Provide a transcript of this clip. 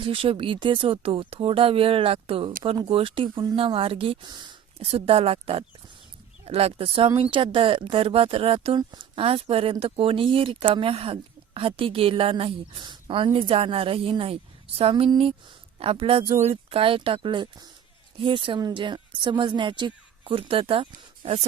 हिशोब इथेच होतो. थोडा वेळ लागतो, पण गोष्टी पुन्हा मार्गी सुद्धा लागतात. स्वामींच्या दरबारातून आजपर्यंत कोणीही रिकाम्या हाती गेला नाही आणि जाणारही नाही. स्वामींनी आपल्या झोळीत काय टाकले हे समजण्याची पूर्तता. असं.